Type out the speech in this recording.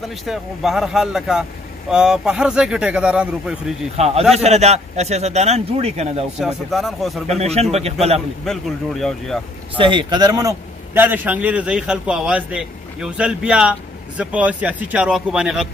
نشته، خو به هر حال لکه په هر ځای کې ټیکهداران روپۍ خوري جی. ها، او دې سره دا سیاستدانان جوړي کنه، دا حکومت سیاستدانان خو سره کمیشن پکې خپل اخلي. بالکل جوړ یو جی. صحیح. قدرمنو، دا د شانګلې د ځایي خلکو اواز دی. یو ځل بیا زه په سیاسي چارواکو باندې غږ.